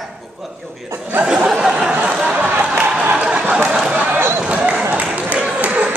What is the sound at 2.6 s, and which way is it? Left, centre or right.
Music, right.